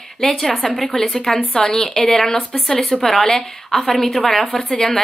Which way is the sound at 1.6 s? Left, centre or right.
Left.